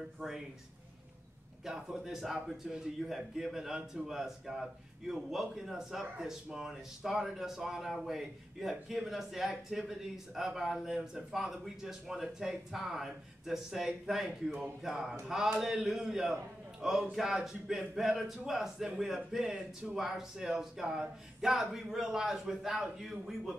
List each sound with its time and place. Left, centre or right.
1.7 s a man's voice: centre